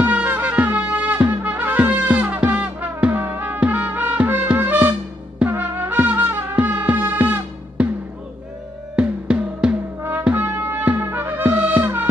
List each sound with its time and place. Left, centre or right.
0.0 s music: centre
8.9 s music: centre
10.3 s music: right